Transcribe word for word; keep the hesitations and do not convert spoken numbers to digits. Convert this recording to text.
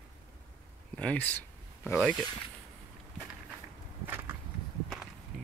Nice. I like it.